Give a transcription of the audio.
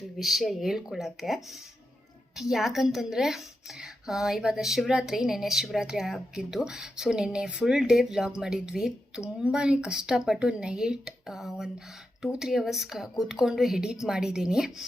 ಈ ವಿಷಯ ಹೇಳ್ಕೊಳ್ಳೋಕ್ಕೆ. ಯಾಕಂತಂದರೆ ಇವಾಗ ಶಿವರಾತ್ರಿ, ನಿನ್ನೆ ಶಿವರಾತ್ರಿ ಆಗಿದ್ದು. ಸೊ ನಿನ್ನೆ full day vlog ಮಾಡಿದ್ವಿ. ತುಂಬಾ ಕಷ್ಟಪಟ್ಟು ನೈಟ್ ಒಂದು 2-3 ಅವರ್ಸ್ ಕೂತ್ಕೊಂಡು ಎಡಿಟ್ ಮಾಡಿದ್ದೀನಿ.